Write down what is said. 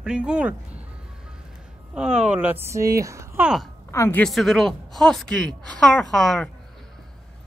Pretty cool. Oh, let's see. Ah, I'm just a little husky. Har har.